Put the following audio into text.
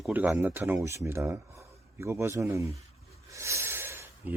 꼬리가 안 나타나고 있습니다. 이거 봐서는.